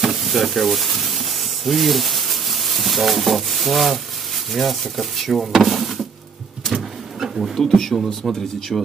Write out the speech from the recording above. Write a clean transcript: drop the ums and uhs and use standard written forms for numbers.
Всякая вот сыр, колбаса, мясо копченое. Вот тут еще у нас, смотрите, что.